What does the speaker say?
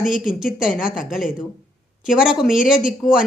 అది కించిత్తైనా తగ్గలేదు. చివరకు మీరే దిక్కు అని.